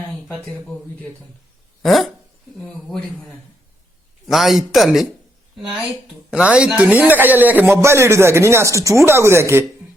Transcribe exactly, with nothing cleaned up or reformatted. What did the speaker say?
ಇಪ್ಪತ್ತು ರೂಪಾಯಿ ವಿಡಿಯೋ ತಂದು. ಹ? ಓಡಿ ಹೋಣ. ನಾ ಇತ್ತಲ್ಲಿ. ನಾ ಇತ್ತು. ನಾ ಇತ್ತು. ನಿನ್ನ ಕೈಯಲ್ಲಿ ಯಾಕೆ ಮೊಬೈಲ್ ಹಿಡಿದು? ಯಾಕೆ ನೀನು ಅಷ್ಟು ಚೂಡಾಗುದು ಯಾಕೆ?